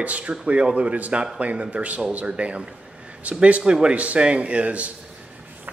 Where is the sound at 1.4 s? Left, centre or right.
Right.